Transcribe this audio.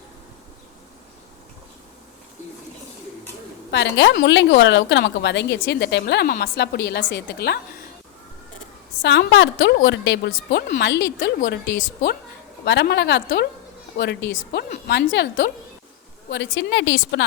பாருங்கள், முள்ளங்கி ஓரளவுக்கு நமக்கு வதங்கிடுச்சு. இந்த டைமில் நம்ம மசாலா பொடியெல்லாம் சேர்த்துக்கலாம். சாம்பார் தூள் 1 டேபிள் ஸ்பூன், மல்லித்தூள் 1 டீஸ்பூன், வரமிளகாத்தூள் 1 டீஸ்பூன், மஞ்சள் தூள் ஒரு சின்ன டீஸ்பூன்.